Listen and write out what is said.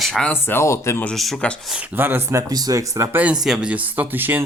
Szansę, o, ty może szukasz dwa razy napisu ekstra pensja, będzie 100 tysięcy.